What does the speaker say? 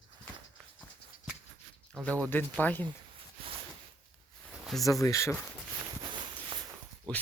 Але один пагін залишив. Ось.